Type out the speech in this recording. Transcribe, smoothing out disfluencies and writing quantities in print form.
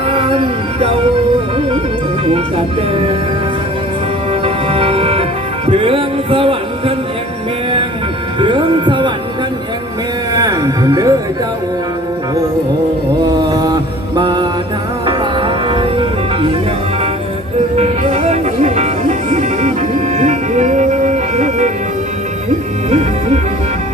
นเจ้ากะแต ถึงสวรรค์คันแองแมงถึงสวรรค์คันแองแมงพุ่นเด้อเจ้า มาทาไป อีแม่ เอ้ย